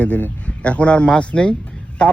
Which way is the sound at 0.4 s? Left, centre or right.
Left.